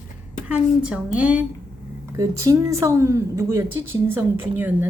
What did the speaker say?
한정의 그 진성 누구였지? 진성균이었나?